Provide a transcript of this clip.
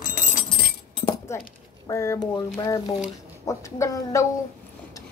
It's like, bad boys, bad boys. What you gonna do?